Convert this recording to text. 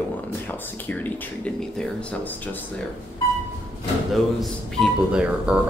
On how security treated me there, as I was just there. Those people there are